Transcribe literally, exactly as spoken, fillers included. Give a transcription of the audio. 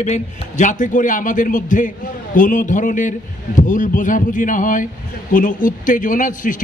দেবেন, যাতে করে আমাদের মধ্যে কোনো ধরনের ভুল বোঝাবুঝি না হয়, কোনো উত্তেজনার সৃষ্টি।